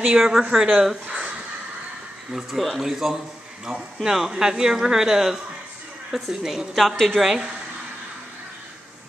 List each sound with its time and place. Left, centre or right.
0.0 s speech: centre
1.0 s a sound: right
2.3 s speech: centre